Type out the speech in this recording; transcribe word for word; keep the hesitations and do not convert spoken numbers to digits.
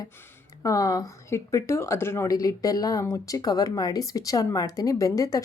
ಇಟ್ಬಿಟ್ಟು ಅದ್ರ ನೋಡಿ ಲಿಡ್ಡೆಲ್ಲ ಮುಚ್ಚಿ ಕವರ್ ಮಾಡಿ ಸ್ವಿಚ್ ಆನ್ ಮಾಡ್ತೀನಿ. ಬೆಂದಿದ ತಕ್ಷಣ.